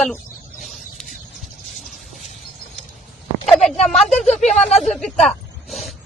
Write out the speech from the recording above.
పెట్టిన మంత్రి చూపిమన్నా చూపిస్తా.